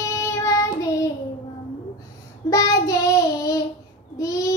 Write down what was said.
देवं भजे.